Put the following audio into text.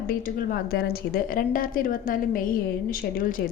അപ്ഡേറ്റുകൾ വാഗ്ദാനം ചെയ്ത് 2024 മെയ് 7-ന് ഷെഡ്യൂൾ ചെയ്ത.